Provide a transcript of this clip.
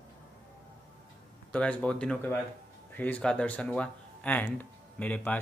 तो गाइस बहुत दिनों के बाद फ्रिज का दर्शन हुआ एंड मेरे पास।